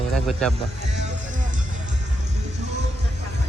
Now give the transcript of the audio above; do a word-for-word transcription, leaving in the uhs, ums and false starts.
ร้านก๋วยจั๊บบ่